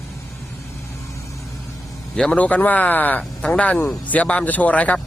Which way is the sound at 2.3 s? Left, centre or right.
Left.